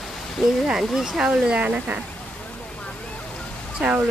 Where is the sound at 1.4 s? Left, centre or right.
Centre.